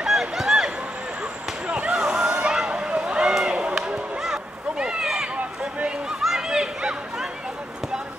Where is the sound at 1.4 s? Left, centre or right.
Centre.